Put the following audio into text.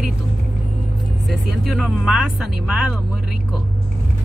Se siente uno más animado, muy rico.